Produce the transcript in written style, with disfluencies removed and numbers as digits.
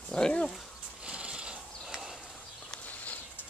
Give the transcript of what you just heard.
There you go.